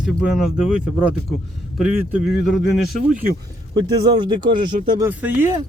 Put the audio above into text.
Якщо буде нас дивитися, братику, привіт тобі від родини Шелудьків. Хоч ти завжди кажеш, що в тебе все є.